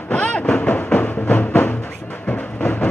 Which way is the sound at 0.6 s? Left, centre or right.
Left.